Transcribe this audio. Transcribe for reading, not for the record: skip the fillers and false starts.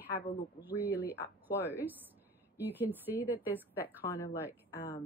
Have a look really up close, you can see that there's that kind of like